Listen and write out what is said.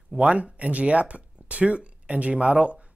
1. ngApp, 2. ngModel,